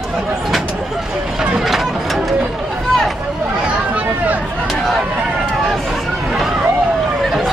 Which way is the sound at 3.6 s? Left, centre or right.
Centre.